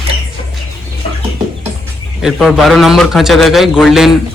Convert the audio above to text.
এরপর 12 নম্বর খাঁচা দেখাই, গোল্ডেন।